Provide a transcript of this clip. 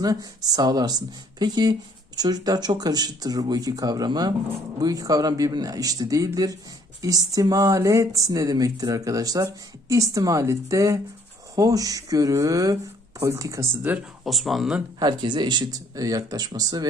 Sağlarsın. Peki çocuklar çok karıştırır bu iki kavramı. Bu iki kavram birbirine eşit değildir. İstimalet ne demektir arkadaşlar? İstimalet de hoşgörü politikasıdır. Osmanlı'nın herkese eşit yaklaşması ve